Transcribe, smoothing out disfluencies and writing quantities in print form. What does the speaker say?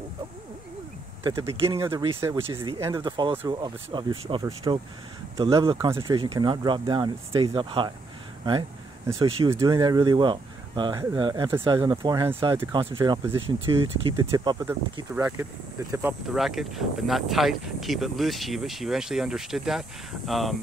At the beginning of the reset, which is the end of the follow-through of her stroke, the level of concentration cannot drop down. It stays up high, right? And so she was doing that really well. Emphasize on the forehand side to concentrate on position two, to keep the tip up of the, to keep the racket, the tip up of the racket, but not tight. Keep it loose. She eventually understood that.